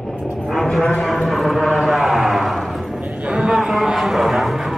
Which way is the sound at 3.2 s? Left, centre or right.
Right.